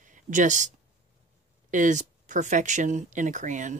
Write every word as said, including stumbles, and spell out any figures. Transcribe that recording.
Just is perfection in a crayon.